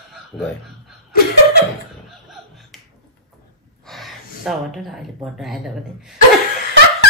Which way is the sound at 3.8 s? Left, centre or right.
Centre.